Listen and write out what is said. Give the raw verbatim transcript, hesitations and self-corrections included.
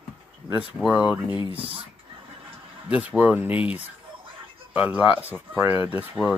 This world needs, this world needs a lots of prayer. This world.